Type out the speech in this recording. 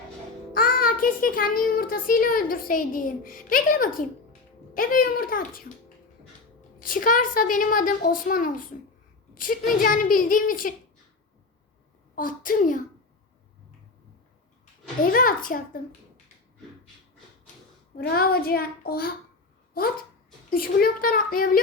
Aa, keşke kendi yumurtasıyla öldürseydim. Bekle bakayım. Eve yumurta atacağım. Çıkarsa benim adım Osman olsun. Çıkmayacağını bildiğim için attım ya. Eve atacaktım. Bravo Cihan. Oha. What? 3 bloktan atlayabiliyor.